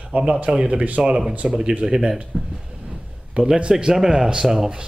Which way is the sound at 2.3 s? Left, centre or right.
Right.